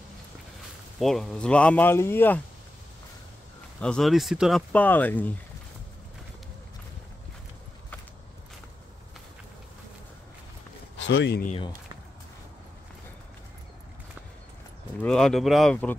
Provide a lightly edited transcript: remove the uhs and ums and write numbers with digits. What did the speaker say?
Zlámali a vzali si to na pálení. Co jinýho? To byla dobrá.